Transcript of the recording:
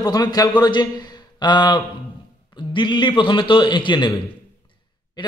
প্রথমে খেয়াল করো যে দিল্লি প্রথমে তো এঁকে নেবে। এটা।